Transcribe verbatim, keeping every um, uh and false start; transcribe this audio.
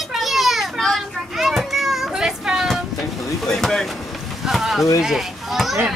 I don't know. Who's from? Felipe. Oh, Who is it?